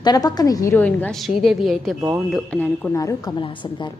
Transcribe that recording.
తన పక్కన హీరోయిన్ గా శ్రీదేవి అయితే బాగుండు అని అనుకున్నారు కమల్ హాసన్ గారు.